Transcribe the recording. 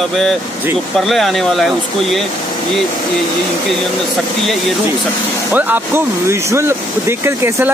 है, जो प्रलय आने वाला है, उसको ये इनके अंदर शक्ति है, ये रोक सकती है। और आपको विजुअल देखकर कैसा लगा?